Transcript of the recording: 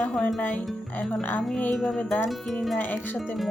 হয় নাই। এখন আমি এইভাবে ধান কিনি না, একসাথে।